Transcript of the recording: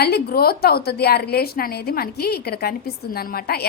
మళ్ళీ గ్రోత్ అవుతుంది ఆ రిలేషన్ అనేది మనకి ఇక్కడ కనిపిస్తుంది అనమాట.